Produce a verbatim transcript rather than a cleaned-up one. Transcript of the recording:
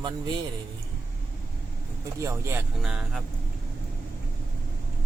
วันเวเลยนี่ ไปเดี่ยวแยกข้างหน้าครับ